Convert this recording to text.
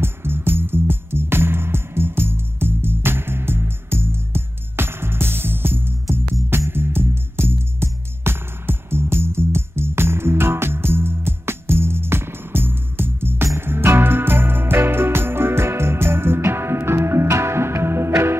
(no speech)